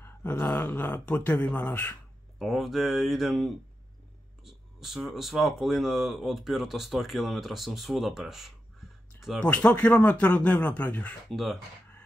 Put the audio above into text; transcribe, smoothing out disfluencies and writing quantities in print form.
Na putevima našim? Ovde idem sva okolina od Pirota 100 km sam svuda prešao. Tako. Po 100 km dnevno pređeš? Da.